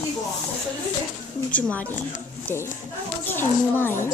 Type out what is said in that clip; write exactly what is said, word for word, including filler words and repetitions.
로즈마리, 네, 캐모마일.